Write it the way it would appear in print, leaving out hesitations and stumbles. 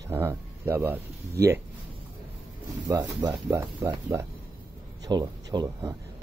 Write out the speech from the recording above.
हाँ शाबाश, ये बस बस बस बस बस, छोड़ो छोड़ो, हाँ।